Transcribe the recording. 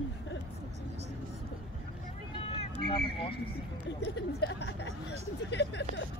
You haven't washed a single.